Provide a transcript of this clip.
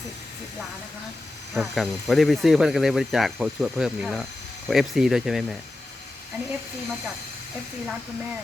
10 หลานะคะ ครับกันพอได้ไปซื้อเพิ่นก็เลยบริจาคพอช่วยเพิ่มอีกเนาะของ FC ด้วยใช่ไหมแม่ อันนี้ FC มาจาก FC ร้านคุณแม่